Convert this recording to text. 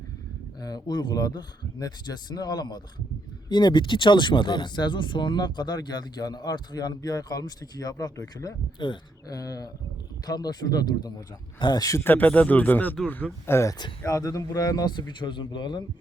Uyguladık. Neticesini alamadık. Yine bitki çalışmadı yani. Tabii sezon sonuna kadar geldik yani. Artık yani bir ay kalmıştı ki yaprak döküle. Evet. Tam da şurada durdum hocam. Ha, şu tepede durdunuz. Üstte durdum. Evet. Ya dedim buraya nasıl bir çözüm bulalım?